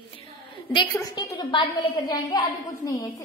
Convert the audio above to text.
देख सृष्टि, तुझे बाद में लेकर जाएंगे, अभी कुछ नहीं है.